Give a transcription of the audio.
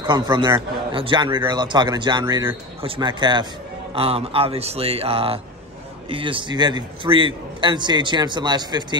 Come from there. You know, John Reeder, I love talking to John Reeder, Coach Metcalf. Obviously, you've had 3 NCAA champs in the last 15